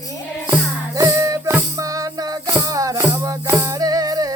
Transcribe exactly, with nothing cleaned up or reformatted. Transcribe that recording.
હે બ્રહ્મા નગારા વગાડે રે.